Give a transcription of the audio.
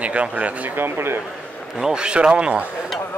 Не комплект. Не комплект. Но все равно.